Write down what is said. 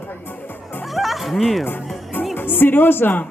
Ні. Сережа.